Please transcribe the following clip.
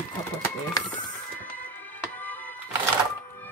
Cup of this.